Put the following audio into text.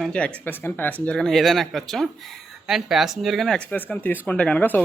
నుంచి ఎక్స్ప్రెస్ కానీ ప్యాసింజర్ కానీ ఏదైనా ఎక్కచ్చు. అండ్ ప్యాసింజర్ కానీ ఎక్స్ప్రెస్ కానీ తీసుకుంటే కనుక సో.